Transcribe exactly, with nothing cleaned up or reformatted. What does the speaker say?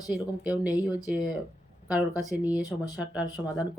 এরকম কেউ নেইও যে কারোর কাছে নিয়ে সমস্যাটার সমাধান।